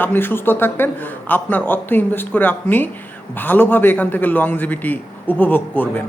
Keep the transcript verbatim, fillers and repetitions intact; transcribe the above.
আপনি সুস্থ থাকবেন, আপনার অর্থ ইনভেস্ট করে আপনি ভালোভাবে এখান থেকে লংজিভিটি উপভোগ করবেন।